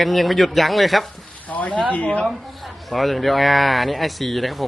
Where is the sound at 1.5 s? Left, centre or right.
Centre.